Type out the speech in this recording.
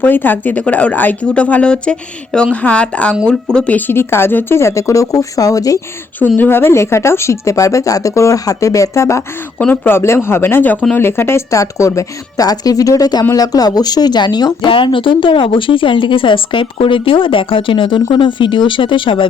উপরেই থাকছে, এতে করে ওর আইকিউটা ভালো হচ্ছে এবং হাত আঙুল পুরো পেশিরই কাজ হচ্ছে, যাতে করে ও খুব সহজেই সুন্দরভাবে লেখাটাও শিখতে পারবে। তাতে করে ওর হাতে ব্যথা বা কোনো প্রবলেম হবে না যখন ও লেখাটা স্টার্ট করবে। তো আজকের ভিডিওটা কেমন লাগলো অবশ্যই জানিও। যারা নতুন তারা অবশ্যই চ্যানেলটিকে সাবস্ক্রাইব করে দিও। দেখা হচ্ছে নতুন কোনো ভিডিওর সাথে। সবাই।